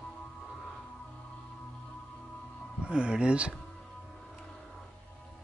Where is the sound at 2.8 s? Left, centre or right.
Centre.